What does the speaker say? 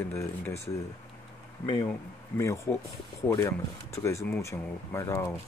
的应该是没有货量了。这个也是目前我卖到。